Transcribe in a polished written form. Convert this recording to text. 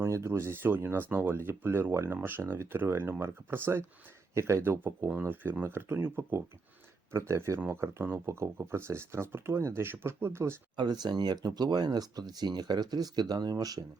Шановні друзі, сьогодні у нас на огляді полірувальна машина від торгівельної марки ProSite, яка йде упакована в фірми картонні упаковки. Проте фірмова картонна упаковка в процесі транспортування дещо пошкодилась, але це ніяк не впливає на експлуатаційні характеристики даної машини.